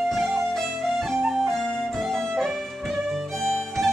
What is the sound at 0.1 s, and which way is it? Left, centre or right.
Music, centre.